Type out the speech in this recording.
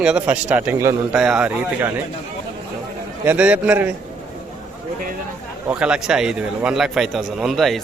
కదా ఫస్ట్ స్టార్టింగ్లో ఉంటాయి ఆ రీతిగానే. ఎంత చెప్పినారు ఇవి? 1,05,000, 1,05,000, 1,05.